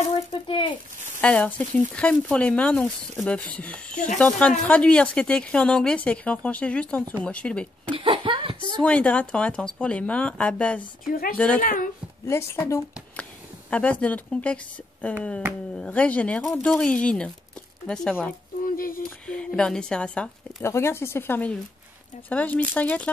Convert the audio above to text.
Où est-ce que t'es? Alors, c'est une crème pour les mains. Donc, bah, je suis en train de traduire ce qui était écrit en anglais, c'est écrit en français juste en dessous. Moi, je suis levée. Soin hydratant intense pour les mains à base de notre... Là, hein. Laisse-la donc. À base de notre complexe régénérant d'origine. On va savoir. Eh ben, on essaiera ça. Regarde si c'est fermé, Loulou. Ça va, je m'y là?